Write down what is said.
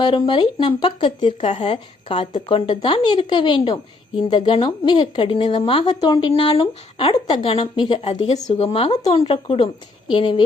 வரும் வரை நம் பக்கத்திற்காக காத்து கொண்டுதான் இருக்க வேண்டும். இந்த கணம் மிக கடினமாக தோன்றினாலும் அடுத்த கணம் மிக அதிக சுகமாக தோன்றக்கூடும். எனவே.